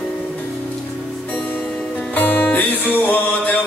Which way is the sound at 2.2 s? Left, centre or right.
Left.